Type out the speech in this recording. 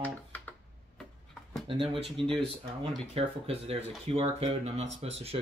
And then what you can do is, I want to be careful because there's a QR code and I'm not supposed to show